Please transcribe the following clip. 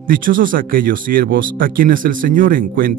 Dichosos aquellos siervos a quienes el Señor encuentra.